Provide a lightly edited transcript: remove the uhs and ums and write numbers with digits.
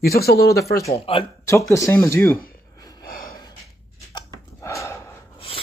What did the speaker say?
You took so little the first bowl. I took the same as you.